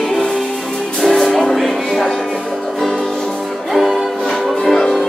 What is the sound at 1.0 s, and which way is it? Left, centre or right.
Music, centre.